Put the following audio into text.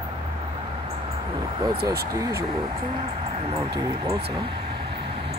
Both SDs are working. I'm mounting both of them.